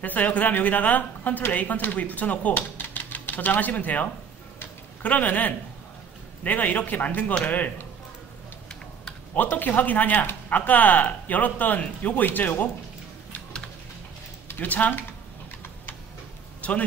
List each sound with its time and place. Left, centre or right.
0.0 s speech: left
9.3 s speech: left
14.5 s speech: left
16.6 s a man's voice: left